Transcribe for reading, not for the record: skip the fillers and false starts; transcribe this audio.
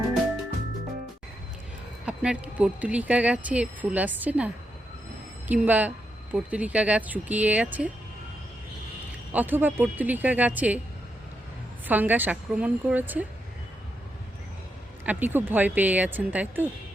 আপনার কি পর্তুলিকা গাছে ফুল আসছে না, কিংবা পর্তুলিকা গাছ শুকিয়ে গেছে, অথবা পর্তুলিকা গাছে ফাঙ্গাস আক্রমণ করেছে? আপনি খুব ভয় পেয়ে গেছেন, তাই তো?